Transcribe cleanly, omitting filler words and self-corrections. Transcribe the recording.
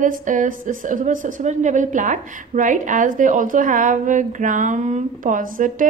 Supragingival plaque, right, as they also have gram positive.